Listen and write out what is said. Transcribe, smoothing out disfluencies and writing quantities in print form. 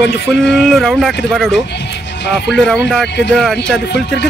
ಒಂಜಿ full round ಹಾಕಿದ್ ಬರೋಡು. Full round ಹಾಕಿದ ಅಂಚ ಅದು ಫುಲ್ ತಿರ್ಗಿ.